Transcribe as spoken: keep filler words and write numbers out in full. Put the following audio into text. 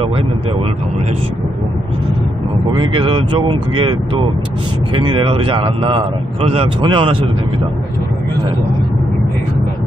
했는데 오늘 방문을 해주신 거고, 어, 고객님께서는 조금 그게 또 괜히 내가 그러지 않았나 그런 생각 전혀 안 하셔도 됩니다. 저는 오면서도 아, 민폐가.